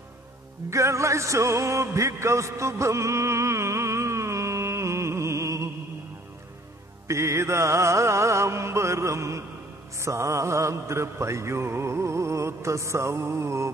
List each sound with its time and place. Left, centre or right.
0.7 s music: right
7.1 s music: right
9.9 s mantra: right